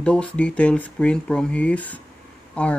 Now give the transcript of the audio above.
Those details print from his arm.